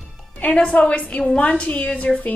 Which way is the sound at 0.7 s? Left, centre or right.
Left.